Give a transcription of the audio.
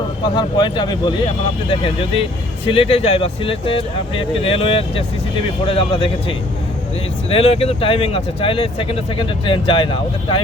কথার পয়েন্টে আমি বলি, এখন আপনি দেখেন যদি সিলেটে যায় বা সিলেটের আপনি একটি রেলওয়ের যে সিসিটিভি ফুটেজ আমরা দেখেছি, রেলওয়ে কিন্তু টাইমিং আছে, চাইলে সেকেন্ডে সেকেন্ডে ট্রেন যায় না, ওদের টাইম।